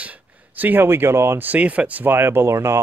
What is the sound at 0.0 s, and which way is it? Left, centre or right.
Speech, right.